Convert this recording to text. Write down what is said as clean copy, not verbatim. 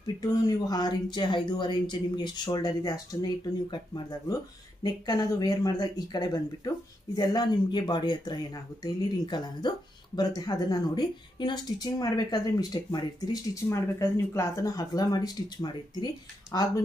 ಬಿಟ್ಟು ನೀವು 6 ಇಂಚೆ 5.5 ಇಂಚೆ ನಿಮ್ಗೆ ಎಷ್ಟು ಶೋಲ್ಡರ್ ಇದೆ ಅಷ್ಟನ್ನೇ ಇಟ್ಟು ನೀವು ಕಟ್ ಮಾಡಿದಾಗಲೂ ನೆಕ್ ಅನ್ನೋದು ವೇರ್ ಮಾಡಿದಾಗ ಈ ಕಡೆ ಬಂದುಬಿಟ್ಟು ಇದೆಲ್ಲ ನಿಮಗೆ ಬಾಡಿ ಹತ್ರ ಏನಾಗುತ್ತೆ, ಇಲ್ಲಿ ರಿಂಕಲ್ ಅನ್ನೋದು ಬರುತ್ತೆ. ಅದನ್ನು ನೋಡಿ. ಇನ್ನು ಸ್ಟಿಚಿಂಗ್ ಮಾಡಬೇಕಾದ್ರೆ ಮಿಸ್ಟೇಕ್ ಮಾಡಿರ್ತೀರಿ. ಸ್ಟಿಚಿಂಗ್ ಮಾಡಬೇಕಾದ್ರೆ ನೀವು ಕ್ಲಾತನ್ನು ಹಗಲ ಮಾಡಿ ಸ್ಟಿಚ್ ಮಾಡಿರ್ತೀರಿ, ಆಗಲೂ.